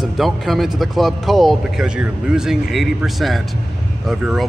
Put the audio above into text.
And don't come into the club cold because you're losing 80% of your